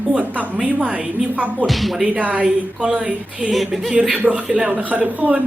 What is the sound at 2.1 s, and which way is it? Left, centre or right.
Speech, right.